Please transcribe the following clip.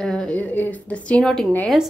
If the stenotic nares.